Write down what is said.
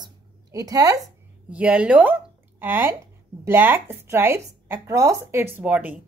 It has yellow and black stripes across its body.